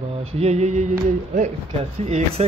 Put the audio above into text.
ये अरे कैसी एक से।